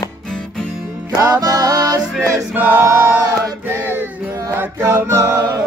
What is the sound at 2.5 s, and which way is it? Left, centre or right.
Choir, right.